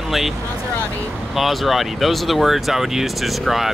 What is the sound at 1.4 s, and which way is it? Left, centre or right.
Speech, centre.